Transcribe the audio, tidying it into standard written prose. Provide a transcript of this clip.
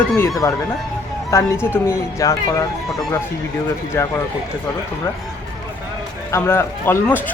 তুমি যেতে পারবে না, তার নিচে তুমি যা করার ফটোগ্রাফি, ভিডিওগ্রাফি যা করার করতে পারো তোমরা। আমরা অলমোস্ট।